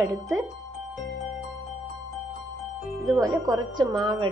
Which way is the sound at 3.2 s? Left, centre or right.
Centre.